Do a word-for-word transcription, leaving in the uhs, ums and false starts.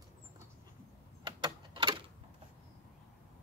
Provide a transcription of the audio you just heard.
(no speech)